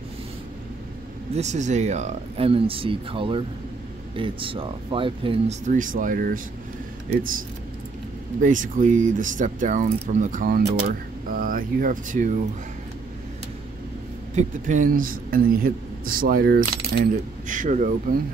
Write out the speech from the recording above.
This is a M&C Color. It's 5 pins, 3 sliders. It's basically the step down from the Condor. You have to pick the pins and then you hit the sliders and it should open.